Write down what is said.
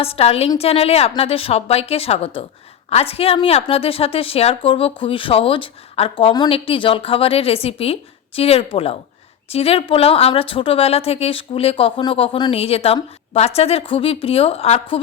Sterling চ্যানেলে আপনাদের সবাইকে স্বাগত। আজকে আমি আপনাদের সাথে শেয়ার করব খুবই সহজ আর কমন একটি জলখাবারের রেসিপি, চিড়ের পোলাও। চিড়ের পোলাও আমরা ছোটোবেলা থেকে স্কুলে কখনো কখনো নিয়ে যেতাম, বাচ্চাদের খুবই প্রিয় আর খুবই।